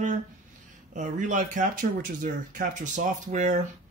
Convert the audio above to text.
Relive Capture, which is their capture software.